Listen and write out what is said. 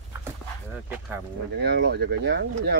เออ เก็บข้างมึง มันจะย่างเลาะจะก็ย่าง บ่ย่า